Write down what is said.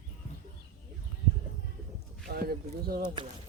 আর video চলবো।